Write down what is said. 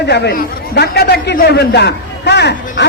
যাবেন, ধাক্কা ধাক্কি করবেন না। হ্যাঁ।